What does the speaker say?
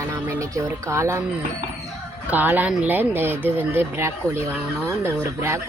நாம் இன்றைக்கி ஒரு காளானில் இந்த இது வந்து பிராக்கோலி வாங்கினோம். இந்த ஒரு.